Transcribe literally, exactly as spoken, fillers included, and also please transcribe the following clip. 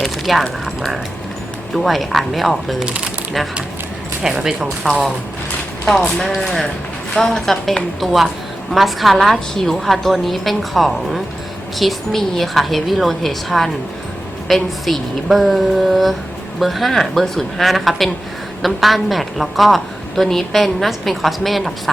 สักอย่างนะคะมา ด้วยอ่านไม่ออกเลยนะคะ แถมมาเป็นซองๆ ต่อมา ก็จะเป็นตัวมัสคาร่าคิ้วค่ะ ตัวนี้เป็นของ Kiss Me ค่ะ Heavy Rotation เป็นสีเบอร์เบอร์ห้าเบอร์ศูนย์ห้านะคะ เป็นน้ำตาล matte แล้วก็ตัวนี้เป็นน่าจะเป็น Cosme อันดับ